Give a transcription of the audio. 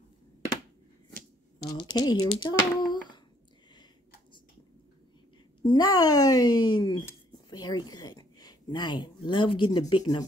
Okay, here we go. 9. Very good. 9. Love getting the big number.